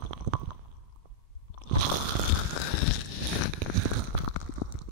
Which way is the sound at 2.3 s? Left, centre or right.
Left.